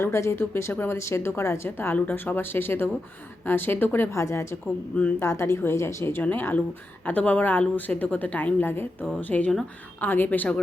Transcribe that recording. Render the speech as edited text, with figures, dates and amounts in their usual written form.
আলুটা যেহেতু প্রেশার কুকারের মধ্যে সেদ্ধ করা আছে, তো আলুটা সবার শেষে দেবো। সেদ্ধ করে ভাজা আছে, খুব তাড়াতাড়ি হয়ে যায়, সেই জন্যই আলু এত বড় বড় আলু সেদ্ধ করতে টাইম লাগে, তো সেই জন্য আগে প্রেশার।